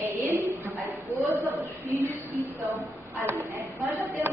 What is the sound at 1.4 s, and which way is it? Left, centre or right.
Speech, right.